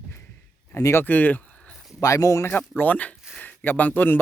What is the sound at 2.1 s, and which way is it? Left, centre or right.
Speech, left.